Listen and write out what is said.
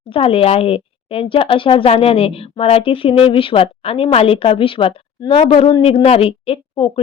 झाले आहे. त्यांच्या अशा जाण्याने मराठी सिनेविश्वात आणि मालिका विश्वात न भरून निघणारी एक पोकळी.